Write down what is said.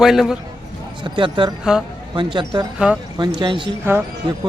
Mobile number? 77 75 85.